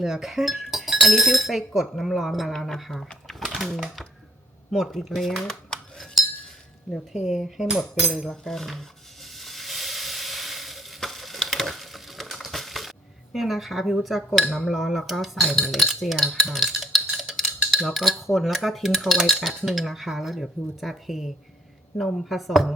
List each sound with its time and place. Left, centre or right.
0.0 s speech: centre
3.2 s a sound: centre
4.7 s speech: centre
5.5 s a sound: centre
6.9 s speech: centre
7.9 s sizzle: centre
13.3 s speech: centre